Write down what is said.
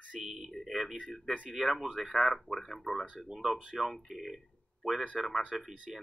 Si decidiéramos dejar, por ejemplo, la segunda opción, que puede ser más eficiente,